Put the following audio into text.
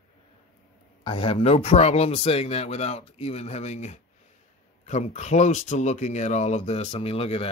I have no problem saying that without even having come close to looking at all of this. I mean, look at that.